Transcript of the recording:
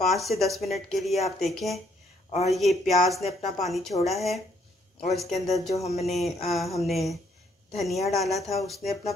5 से 10 मिनट के लिए आप देखें। और ये प्याज ने अपना पानी छोड़ा है और इसके अंदर जो हमने धनिया डाला था उसने अपना।